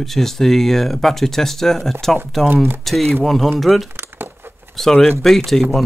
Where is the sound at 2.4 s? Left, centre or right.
Right.